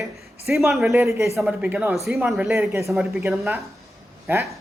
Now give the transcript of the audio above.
சீமான் வெள்ளை அறிக்கை சமர்ப்பிக்கணும், சீமான் வெள்ளை அறிக்கை சமர்ப்பிக்கணும்னா.